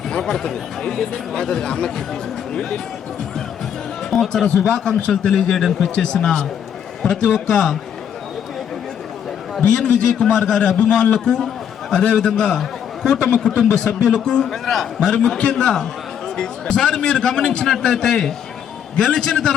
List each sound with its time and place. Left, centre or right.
0.1 s a man's voice: centre
4.1 s a man's voice: centre
9.6 s a man's voice: centre